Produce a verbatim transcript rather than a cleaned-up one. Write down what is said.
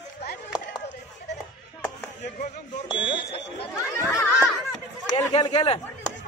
खेल खेल खेल।